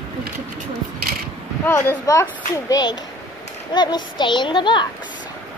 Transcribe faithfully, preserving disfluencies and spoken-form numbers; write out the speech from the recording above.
Oh, this box is too big. Let me stay in the box.